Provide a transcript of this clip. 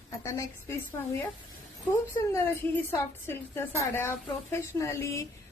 आता next piece पाहूया. खूप सुंदर अशी ही सॉफ्ट सिल्कच्या साड्या प्रोफेशनली.